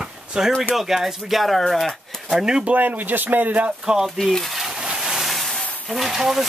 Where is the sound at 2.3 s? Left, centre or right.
Centre.